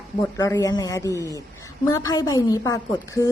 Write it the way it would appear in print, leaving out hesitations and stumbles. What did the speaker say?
บทเรียนในอดีต เมื่อไพ่ใบนี้ปรากฏขึ้น